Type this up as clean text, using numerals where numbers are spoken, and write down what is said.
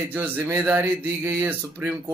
जो जिम्मेदारी दी गई है सुप्रीम कोर्ट।